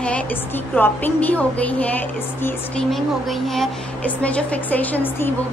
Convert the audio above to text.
है, इसकी क्रॉपिंग भी हो गई है, इसकी स्टीमिंग हो गई है, इसमें जो फिक्सेशंस थी वो।